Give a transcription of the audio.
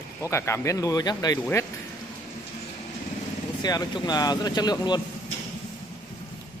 Có cả cảm biến lùi nhá, đầy đủ hết. Xe nói chung là rất là chất lượng luôn.